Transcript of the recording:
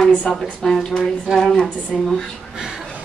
Is self-explanatory, so I don't have to say much.